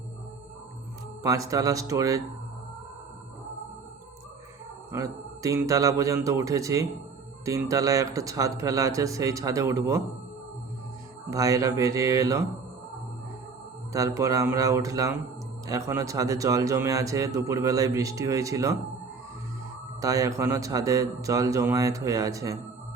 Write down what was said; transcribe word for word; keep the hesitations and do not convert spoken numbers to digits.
পাঁচতলা স্টোরেজ। আমরা তিনতলা পর্যন্ত উঠেছি। তিনতলায় একটা ছাদ ফেলা আছে, সেই ছাদে উঠব। ভাইয়েরা বেরিয়ে এলো, তারপর আমরা উঠলাম। এখনও ছাদে জল জমে আছে, দুপুরবেলায় বৃষ্টি হয়েছিল, তাই এখনও ছাদে জল জমায়েত হয়ে আছে।